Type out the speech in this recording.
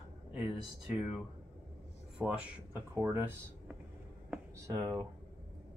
Is to flush the cordis. So.